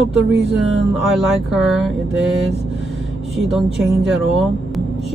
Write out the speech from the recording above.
The reason I like her, it is she don't change at all. She